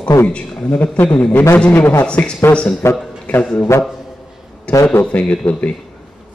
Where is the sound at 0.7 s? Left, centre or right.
Left.